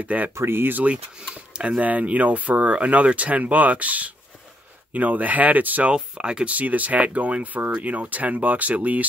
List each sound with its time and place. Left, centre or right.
0.0 s speech: right
0.5 s speech: right
1.3 s a sound: right
1.8 s speech: right
5.9 s speech: right
6.5 s speech: right